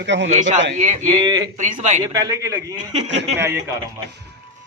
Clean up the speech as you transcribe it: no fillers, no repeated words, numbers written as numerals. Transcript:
का हुनर बताएं। ये प्रिंस भाई ये पहले की लगी है, मैं ये कर रहा हूँ बस।